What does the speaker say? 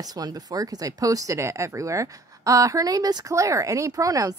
This one before because I posted it everywhere. Her name is Claire. Any pronouns?